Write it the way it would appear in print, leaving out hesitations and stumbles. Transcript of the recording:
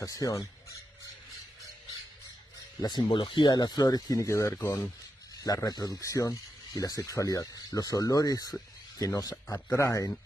La simbología de las flores tiene que ver con la reproducción y la sexualidad. Los olores que nos atraen.